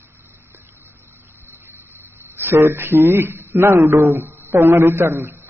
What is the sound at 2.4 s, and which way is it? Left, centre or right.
Speech, right.